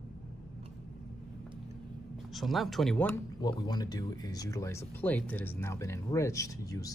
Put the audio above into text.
So in lab 21, what we want to do is utilize a plate that has now been enriched using